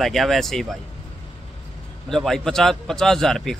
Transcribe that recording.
गया वैसे ही भाई। मतलब भाई 50,000 रुपये।